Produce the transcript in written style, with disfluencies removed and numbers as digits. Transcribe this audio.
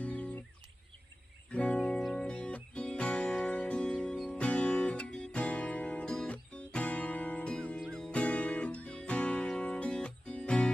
(no speech)